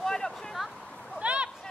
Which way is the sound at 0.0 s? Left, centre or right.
Centre.